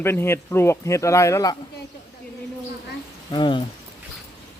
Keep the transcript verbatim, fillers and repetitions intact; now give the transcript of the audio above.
เป็นเห็ดปลวกเห็ดอะไรแล้วล่ะ เออ